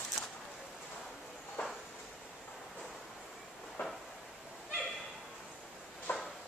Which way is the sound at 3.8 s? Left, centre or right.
Left.